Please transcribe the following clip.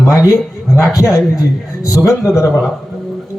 मागे राखी ऐवजी सुगंध दरवळा.